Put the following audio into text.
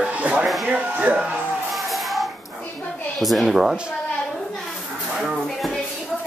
Yeah. Was it in the garage?